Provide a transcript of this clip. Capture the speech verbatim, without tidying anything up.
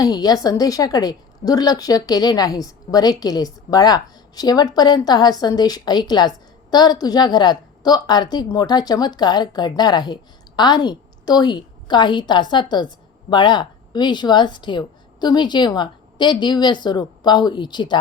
या संदेशाकडे दुर्लक्ष केले नाहीस, बरे केलेस बाळा. शेवटपर्यंत हा संदेश ऐकलास तर तुझ्या घरात तो आर्थिक मोठा चमत्कार घडणार आहे आणि तोही काही तासातच. बाळा, विश्वास ठेव. तुम्ही जेव्हा ते दिव्य स्वरूप पाहू इच्छिता.